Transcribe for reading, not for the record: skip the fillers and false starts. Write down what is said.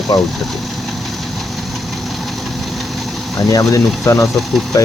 पाऊस जाते. आणि यामध्ये नुकसान असं खूप काही.